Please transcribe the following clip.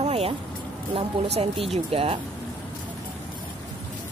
Sama ya, 60 cm juga.